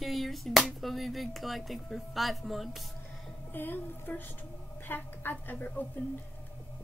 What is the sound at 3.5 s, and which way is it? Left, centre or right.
A woman's voice, left.